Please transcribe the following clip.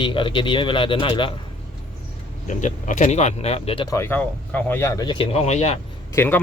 อาจจะเกียร์ D ไม่เป็นไรเดินหน้าอยู่แล้ว เดี๋ยวจะเอาแค่นี้ก่อนนะครับเดี๋ยวจะถอยเข้าห้อยยากเดี๋ยวจะเข็นเข้าห้อยยากเข็นก็